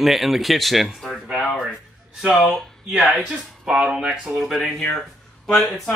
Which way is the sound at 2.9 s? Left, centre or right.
Centre.